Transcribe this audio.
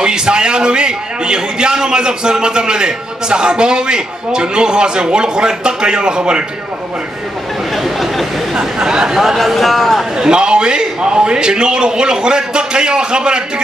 عیسایانو وی، یهودیانو مذهب سره مذهب نه دی. صحابه وی چې نور واسه غول خوره دقه یو خبره ټیک. ما وی چې نور غول خوره دقه یو خبره ټیک.